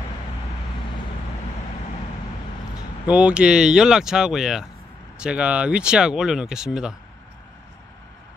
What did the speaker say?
여기 연락처하고 제가 위치하고 올려놓겠습니다.